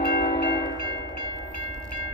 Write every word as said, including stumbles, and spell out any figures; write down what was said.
(no speech)